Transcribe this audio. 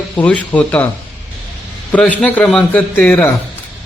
पुरुष होता. प्रश्न क्रमांक 13.